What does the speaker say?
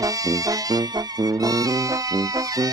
(no speech)